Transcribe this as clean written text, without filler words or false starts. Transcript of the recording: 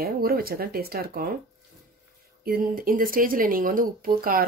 ஊற வச்சா தான் டேஸ்ட்டாக இருக்கும். இந்த ஸ்டேஜில் நீங்கள் வந்து உப்பு காரம்.